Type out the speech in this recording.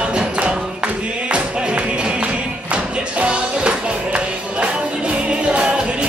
Down to his fate.